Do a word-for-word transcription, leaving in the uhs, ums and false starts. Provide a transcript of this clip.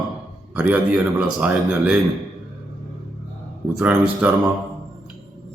ફરિયાદી અને પેલા સહાયકને લઈને ઉત્તરાયણ વિસ્તારમાં.